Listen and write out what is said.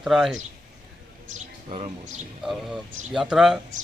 यात्रा आहे. यात्रा.